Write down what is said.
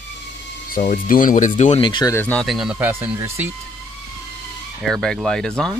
So it's doing what it's doing. Make sure there's nothing on the passenger seat. Airbag light is on.